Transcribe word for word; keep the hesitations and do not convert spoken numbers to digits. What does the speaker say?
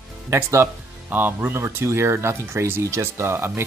Next up, um, room number two here, nothing crazy, just uh, a mix.